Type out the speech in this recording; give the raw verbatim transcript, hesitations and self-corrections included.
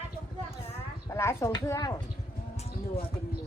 ปลาร้าทรงเครื่อง นัวเป็นนัว